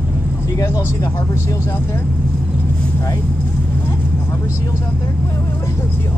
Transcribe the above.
So you guys all see the harbor seals out there? Right? The harbor seals out there? Where? See.